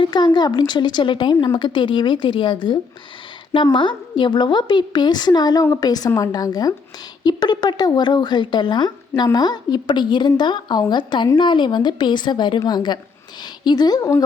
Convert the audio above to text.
இருக்காங்க அப்படின்னு சொல்லி சில டைம் நமக்கு தெரியவே தெரியாது. நம்ம எவ்வளவோ போய் பேசினாலும் அவங்க பேச மாட்டாங்க. இப்படிப்பட்ட உறவுகள்கிட்டலாம் நம்ம இப்படி இருந்தால் அவங்க தன்னாலே வந்து பேச வருவாங்க. இது உங்கள்.